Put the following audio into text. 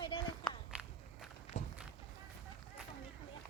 ไปได้เลยค่ะ ตรงนี้เขาเรียก